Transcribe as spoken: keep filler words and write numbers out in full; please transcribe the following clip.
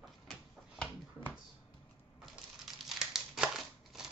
Imprint.